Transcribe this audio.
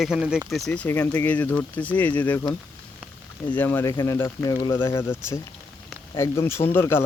এখানে দেখতেছি, সেখান থেকে এই যে ধরতেছি, এই যে দেখুন, এই যে আমার এখানে ডাফনিয়াগুলো দেখা যাচ্ছে, একদম সুন্দর কালার।